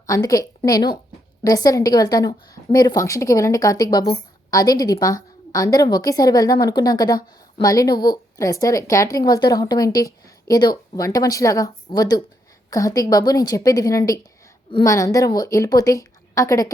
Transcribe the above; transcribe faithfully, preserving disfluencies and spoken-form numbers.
అందుకే నేను రెస్టారెంట్కి వెళ్తాను, మీరు ఫంక్షన్కి వెళ్ళండి కార్తీక్ బాబు. అదేంటి దీపా, అందరం ఒకేసారి వెళ్దాం అనుకున్నాం కదా, మళ్ళీ నువ్వు రెస్టారెంట్ క్యాటరింగ్ వాళ్ళతో రావటం ఏంటి, ఏదో వంట మనిషిలాగా? వద్దు కార్తీక్ బాబు, నేను చెప్పేది వినండి. మనందరం వెళ్ళిపోతే అక్కడ.